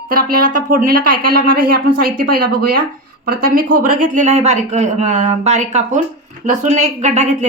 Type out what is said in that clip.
तर आपल्याला आता फोडणीला काय काय लागणार आहे हे आपण साहित्य पहिला बघूया. प्रथम मी खोबरं घेतलेलं आहे बारीक बारीक कापून, लसूण एक गड्डा घेतलेला.